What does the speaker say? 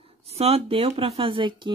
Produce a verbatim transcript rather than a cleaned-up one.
Só deu pra fazer quinze.